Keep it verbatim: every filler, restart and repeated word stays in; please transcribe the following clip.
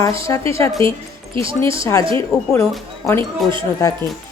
তার সাথে সাথে কৃষ্ণের সাজের ওপরও অনেক প্রশ্ন থাকে।